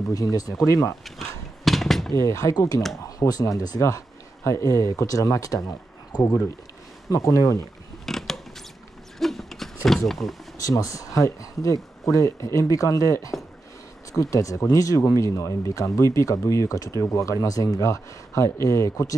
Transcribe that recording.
部品ですね。これ今、排光器のホースなんですが、はい、こちらマキタの工具類、このように接続します。はい。で、これ塩ビ管で作ったやつで、これ 25mm の塩ビ管、VP か VU かちょっとよく分かりませんが、はい、こち